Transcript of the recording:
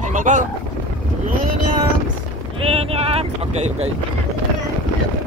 El malvado. Minions. Minions. Ok.